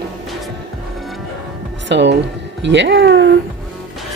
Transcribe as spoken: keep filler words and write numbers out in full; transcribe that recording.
So yeah.